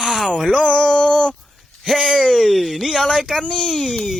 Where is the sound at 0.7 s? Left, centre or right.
Centre.